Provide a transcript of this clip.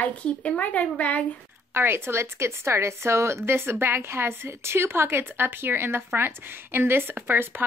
I keep in my diaper bag. Alright, so let's get started. So this bag has two pockets up here in the front. In this first pocket,